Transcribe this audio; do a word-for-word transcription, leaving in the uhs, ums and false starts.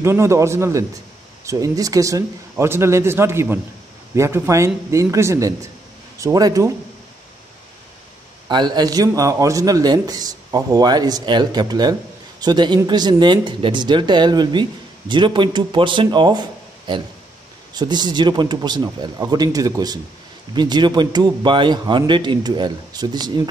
Don't know the original length. So in this case, original length is not given. We have to find the increase in length. So what I do, I'll assume uh, original length of a wire is L, capital L. So the increase in length, that is delta L, will be zero point two percent of L. So this is zero point two percent of L according to the question. It means zero point two by hundred into L. So this increase.